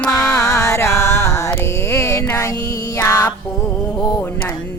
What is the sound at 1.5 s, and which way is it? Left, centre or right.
Mantra, left.